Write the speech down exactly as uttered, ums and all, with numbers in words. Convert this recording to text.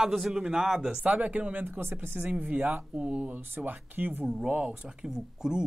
Iluminadas. Sabe aquele momento que você precisa enviar o seu arquivo RAW, o seu arquivo cru?